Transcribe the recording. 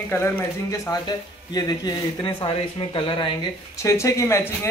Colour matching के साथ है। ये देखिए इतने सारे इसमें कलर आएंगे, 6-6 की मैचिंग है।